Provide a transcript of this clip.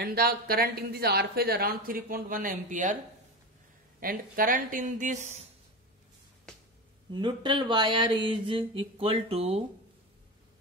And the current in this R phase around 3.1 ampere, and current in this neutral wire is equal to